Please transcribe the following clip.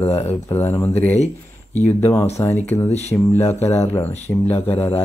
പ്രധാനമന്ത്രിയായി. ഈ യുദ്ധം അവസാനിക്കുന്നത് ഷിംല കരാറിലാണ്. ഷിംല കരാർ.